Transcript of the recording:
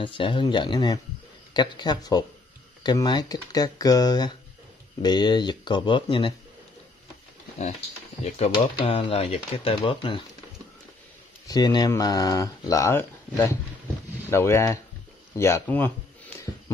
Sẽ hướng dẫn anh em cách khắc phục cái máy kích cá cơ bị giật cò bóp như này. Giật cò bóp là giật cái tay bóp này. Khi anh em mà lỡ đây đầu ra giật đúng không?